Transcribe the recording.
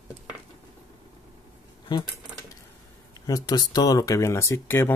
Esto es todo lo que viene, así que vamos.